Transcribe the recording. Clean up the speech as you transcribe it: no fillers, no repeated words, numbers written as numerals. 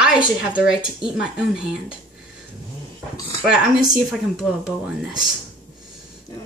I should have the right to eat my own hand. Alright, I'm gonna see if I can blow a bubble in this.